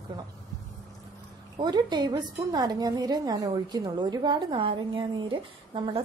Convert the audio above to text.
1 table spoon നാരങ്ങാനീര് ഞാൻ ഒഴിക്കുന്നുള്ളൂ. ഒരുപാട് നാരങ്ങാനീര് നമ്മുടെ